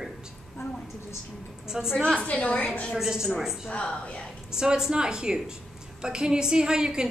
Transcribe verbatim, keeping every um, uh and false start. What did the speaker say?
I don't like to just drink a For So it's not just an orange? For just an orange. Oh, yeah. So it's not huge. But can you see how you can